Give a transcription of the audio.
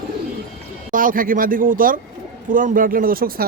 লাল খাকি মাদি কবুতর, পুরান ব্লাড লাইনের দর্শক।